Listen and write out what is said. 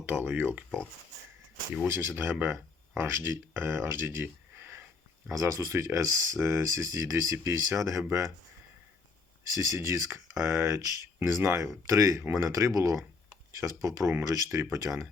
Хватало, ёлки-палки. І 80 ГБ HDD. А зараз тут стоїть SSD 250 ГБ. CC диск. Не знаю, 3. У мене 3 було. Зараз попробуємо, може, 4 потягне.